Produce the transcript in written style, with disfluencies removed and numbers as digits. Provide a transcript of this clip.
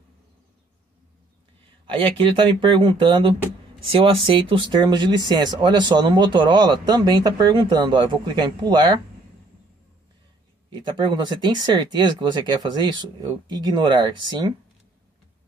Aí aqui ele tá me perguntando se eu aceito os termos de licença. Olha só, no Motorola também tá perguntando, ó, eu vou clicar em pular. Ele tá perguntando, você tem certeza que você quer fazer isso? Eu ignorar, sim.